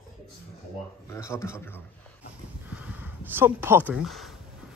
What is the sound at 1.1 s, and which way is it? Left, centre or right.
Speech, centre.